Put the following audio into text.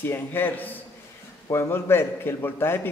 100 Hz. Podemos ver que el voltaje pico